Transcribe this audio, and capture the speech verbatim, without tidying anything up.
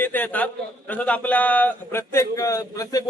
येथे येतात. तसंच आपल्या प्रत्येक प्रत्येक.